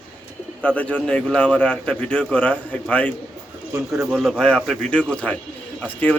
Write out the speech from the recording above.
তাদের জন্য এগুলো আমার একটা ভিডিও করা। এক ভাই ফোন করে বললো, ভাই আপনার ভিডিও কোথায়? আজকে।